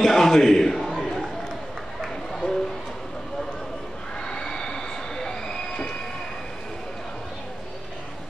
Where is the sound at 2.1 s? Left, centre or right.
Centre.